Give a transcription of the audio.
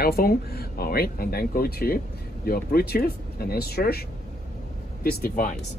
Cell phone, all right, and then go to your Bluetooth and then search this device.